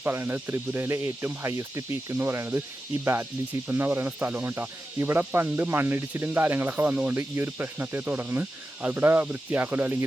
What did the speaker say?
പറയുന്നത് ത്രിപുരയിലെ ഏറ്റവും ഹയസ്റ്റ് പീക്ക് എന്ന് പറയുന്നത് ഈ ബാറ്റ്ലിംഗ് ചീപ്പ് എന്ന് പറയുന്ന സ്ഥലമാണ് കേട്ടോ. ഇവിടെ പണ്ട് മണ്ണിടിച്ചിലും കാര്യങ്ങളൊക്കെ വന്നുകൊണ്ട് ഈ ഒരു പ്രശ്നത്തെ തുടർന്ന് അവിടെ വൃത്തിയാക്കലോ അല്ലെങ്കിൽ.